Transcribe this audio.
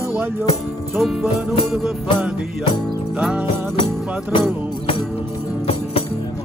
Guagliò, sono venuto per fatica da un padrone.